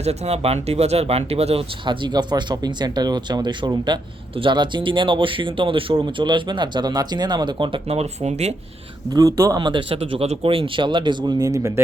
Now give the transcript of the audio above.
থানা বান্টি বাজার। বান্টি বাজার হচ্ছে হাজি গাফফার শপিং সেন্টারে হচ্ছে আমাদের শোরুমটা। তো যারা চিনেন অবশ্যই কিন্তু আমাদের শোরুমে চলে আসবেন, আর যারা না চিনেন আমাদের contact number phone দিয়ে দ্রুত আমাদের সাথে যোগাযোগ করে ইনশাআল্লাহ ড্রেসগুলো নিয়ে নেবেন।